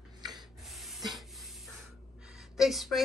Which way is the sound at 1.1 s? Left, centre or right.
Centre.